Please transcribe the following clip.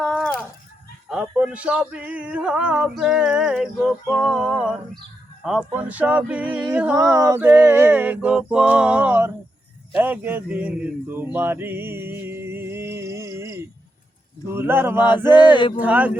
আপন সবই হবে গোপন, আপন সবই হবে গোপন, একদিন তোমারই ধুলার মাঝে।